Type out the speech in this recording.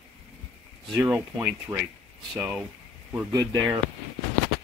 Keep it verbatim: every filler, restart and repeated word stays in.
zero point three. So we're good there.